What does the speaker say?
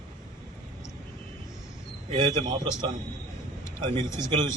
ఏదైతే మహాప్రస్థానం అది మీరు ఫిజికల్.